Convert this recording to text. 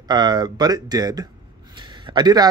but it did. I did